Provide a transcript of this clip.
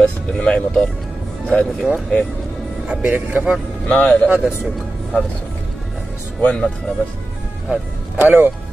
بس لأن معي مطر. ساعدني فيه. إيه. عبي لك الكفر؟ ما لا. هذا السوق. هذا السوق. وين مدخله بس؟ هذا. الو.